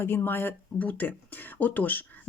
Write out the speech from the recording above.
він має бути. Отож,